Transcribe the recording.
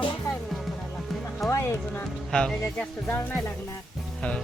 काय नाही उकडायला लागते ना, हवा आहे पुन्हा. हा. त्याच्यात जास्त जाळ नाही लागणार. हो.